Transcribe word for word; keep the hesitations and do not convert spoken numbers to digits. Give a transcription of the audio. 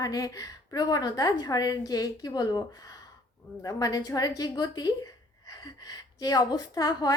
মানে প্রবণতা, ঝড়ের যে কি বলবো, মানে ঝড়ের যে গতি, যে অবস্থা হয়।